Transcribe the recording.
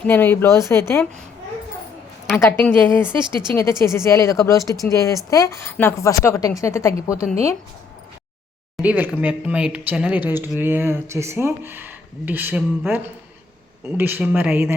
నేను ఈ బ్లౌజ్ అయితే కటింగ్ చేసేసి స్టిచ్చింగ్ అయితే చేసేసేయాలి. ఇది ఒక బ్లౌజ్ స్టిచ్చింగ్ చేసేస్తే నాకు ఫస్ట్ ఒక టెన్షన్ అయితే తగ్గిపోతుంది. Welcome back to my YouTube channel. ఈరోజు వీడియో వచ్చేసి డిసెంబర్ 5.